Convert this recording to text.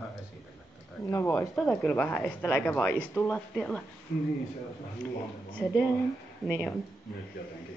Esitellä tätä. No vois tätä kyllä vähän estellä, eikä vaan istu lattialla. Niin, se on vähän luontevampaa. Tadam. Niin on. Nyt jotenkin.